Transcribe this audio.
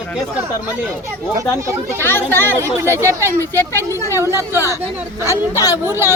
Case కడతారు మళ్ళీ ఒకదాన్ని కాదు సార్, ఇప్పుడు నేను చెప్పేది, మీరు చెప్పేది నిజమే ఉండొచ్చు. అంత ఊర్లో.